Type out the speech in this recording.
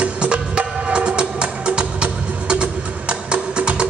(no speech)